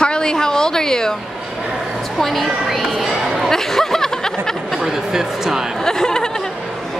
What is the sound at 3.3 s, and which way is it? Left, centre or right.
Chatter, centre.